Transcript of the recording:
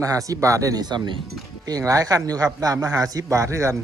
ละ50 บาทได้นี่ซ้ำนี่เป้งหลายคันอยู่ครับด้ามละ50 บาทคือกัน